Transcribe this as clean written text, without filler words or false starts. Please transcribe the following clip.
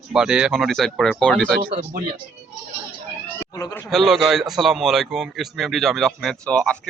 But এ এখনো decide করে পর decide. Hello guys, আসসালামু আলাইকুম, it's me MD Jamil Ahmed. So আজকে